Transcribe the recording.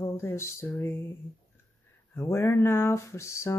History. I wear now for some.